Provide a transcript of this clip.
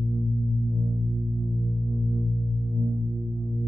(no speech)